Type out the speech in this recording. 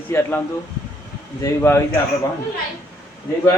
આટલામાં તો જયબા આવી જાય આપણે પાસે. જયબા.